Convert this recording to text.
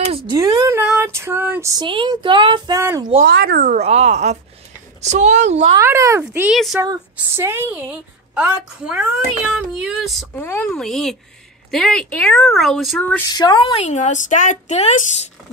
Do not turn sink off and water off. So a lot of these are saying aquarium use only. The arrows are showing us that this